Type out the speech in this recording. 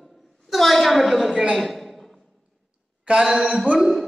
ഇത് വായിക്കാൻ പറ്റുമോ നോക്കിയാണേ. കൽബുൻ.